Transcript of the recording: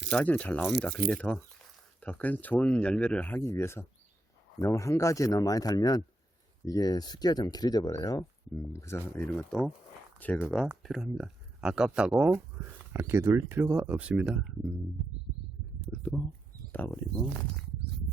사이즈는 잘 나옵니다. 근데 더 큰 좋은 열매를 하기 위해서 너무 한 가지에 너무 많이 달면 이게 숙기가 좀 길어져 버려요. 그래서 이런 것도 제거가 필요합니다. 아깝다고 아껴둘 필요가 없습니다. 이것도 따버리고.